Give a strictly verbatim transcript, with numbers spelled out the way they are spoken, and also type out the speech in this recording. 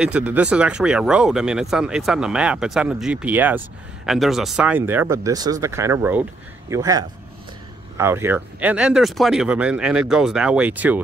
Into the, this is actually a road. I mean, it's on it's on the map, it's on the G P S, and there's a sign there, but this is the kind of road you have out here. And, and there's plenty of them, and, and it goes that way too.